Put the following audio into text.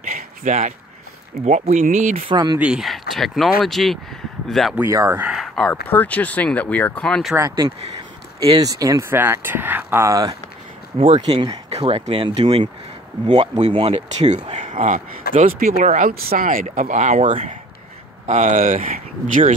That what we need from the technology that we are purchasing, that we are contracting, is in fact working correctly and doing what we want it to. Those people are outside of our jurisdiction.